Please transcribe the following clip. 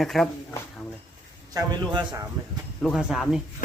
นะครับถามเลย ช่างไม่ลูก53ไหมครับ ลูก53นี่